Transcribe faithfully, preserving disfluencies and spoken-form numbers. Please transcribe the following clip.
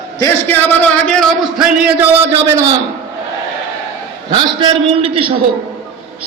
দেশকে আবারও আগের অবস্থায় নিয়ে যাওয়া যাবে না। রাষ্ট্রের মূলনীতি সহ।